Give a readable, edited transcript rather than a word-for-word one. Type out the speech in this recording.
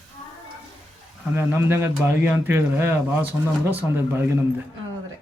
ಆಮ್ಯಾಗ ನಮ್ದು ಹೆಂಗೈತೆ ಬಾಳ್ಗೆ ಅಂತ ಹೇಳಿದ್ರೆ ಭಾಳ ಸೊಂದ ಅಂದ್ರೆ ಸೊಂದ ಐತೆ ಬಾಳ್ಗೆ ನಮ್ದು. ಹೌದ್ರಿ.